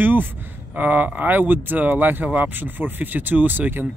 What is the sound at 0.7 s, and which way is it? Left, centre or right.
Speech, right.